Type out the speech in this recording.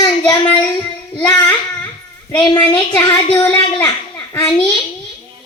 जमालला प्रेमाने चहा देऊ लागला आणि.